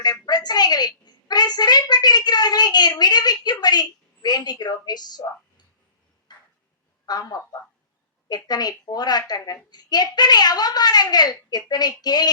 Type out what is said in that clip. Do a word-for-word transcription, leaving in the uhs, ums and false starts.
பிரச்சனைகளில் சிறைப்பட்டிருக்கிறவர்களை நீர் விடுவிக்கும்படி வேண்டுகிறோம் இயேசுவா. ஆமாப்பா, எத்தனை போராட்டங்கள், எத்தனை அவமானங்கள், எத்தனை கேலி.